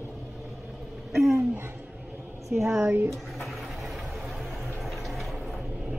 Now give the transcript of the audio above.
And see how you